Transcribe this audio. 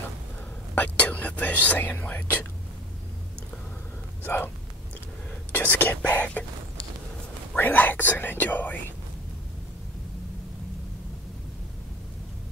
A tuna fish sandwich. So, just get back, relax, and enjoy.